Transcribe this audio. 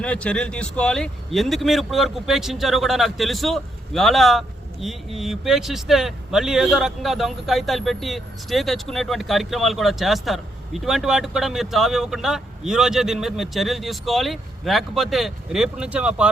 చర్యలు తీసుకోవాలి. ఎందుకు మీరు ఇప్పటి వరకు ఉపేక్షించారో కూడా నాకు తెలుసు. ఇవాళ ఈ ఉపేక్షిస్తే మళ్ళీ ఏదో రకంగా దొంగ కాగితాలు పెట్టి స్టే తెచ్చుకునేటువంటి కార్యక్రమాలు కూడా చేస్తారు. ఇటువంటి వాటికి కూడా మీరు తావివ్వకుండా ఈ రోజే దీని మీద మీరు చర్యలు తీసుకోవాలి. లేకపోతే రేపు నుంచే మా